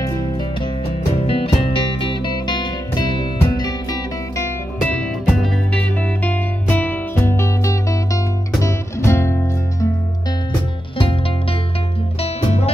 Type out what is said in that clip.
(no speech)